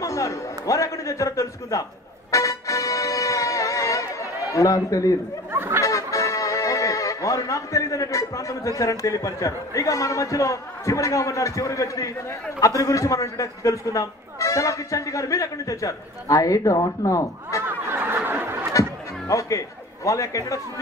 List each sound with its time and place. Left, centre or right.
0.0 s music: left
5.5 s chatter: right
5.9 s speech: left
18.0 s a sound: right
18.7 s speech: left